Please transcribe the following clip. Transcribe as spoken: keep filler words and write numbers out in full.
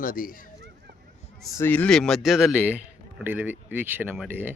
ನದಿ. ಸೊ ಇಲ್ಲಿ ಮಧ್ಯದಲ್ಲಿ ನೋಡಿ, ಇಲ್ಲಿ ವೀ- ವೀಕ್ಷಣೆ ಮಾಡಿ.